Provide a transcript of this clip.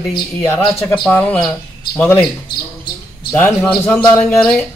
ఈ అరాచక పాలన మొదలైంది. దానికి అనుసంధానంగానే.